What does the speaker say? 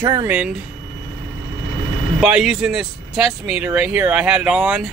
Determined by using this test meter right here. I had it on.